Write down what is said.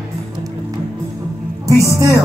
Be still.